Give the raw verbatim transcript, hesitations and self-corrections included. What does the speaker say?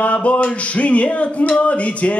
Больше нет, но ведь.